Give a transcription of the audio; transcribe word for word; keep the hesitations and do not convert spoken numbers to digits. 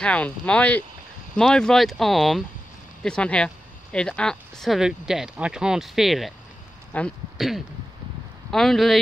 Town. My, my right arm, this one here, is absolute dead. I can't feel it. Um, only.